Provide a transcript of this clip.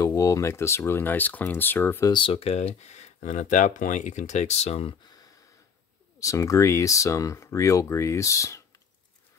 Wool, make this a really nice clean surface, okay? And then at that point you can take some grease, some real grease.